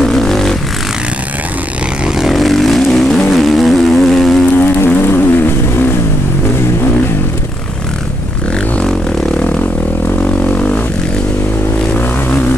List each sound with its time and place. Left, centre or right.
0.0 s vehicle: centre
2.1 s vehicle: centre
4.6 s vehicle: left
9.4 s vehicle: centre
10.2 s didgeridoo: centre